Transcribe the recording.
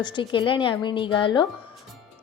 गोष्टी केल्या आणि आम्ही निघालो.